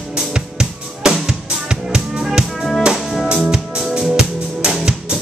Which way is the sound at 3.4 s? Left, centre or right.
Centre.